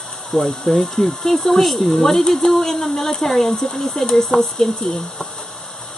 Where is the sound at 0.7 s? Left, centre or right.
Centre.